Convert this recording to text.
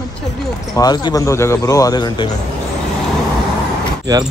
Park ही बंद हो जाएगा ब्रो आधे घंटे में। यार।